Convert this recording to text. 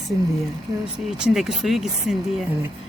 Diye. İçindeki suyu gitsin diye. Evet.